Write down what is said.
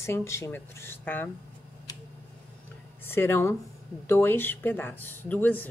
Centímetros, tá? Serão dois pedaços, duas.